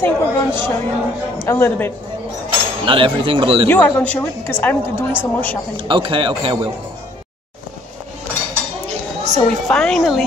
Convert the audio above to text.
Think we're going to show you a little bit. Not everything, but a little bit. You are going to show it because I'm doing some more shopping. Okay, I will. So we finally